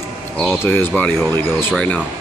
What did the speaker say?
All through his body, Holy Ghost, right now.